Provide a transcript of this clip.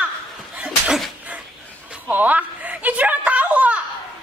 好啊，你居然打我！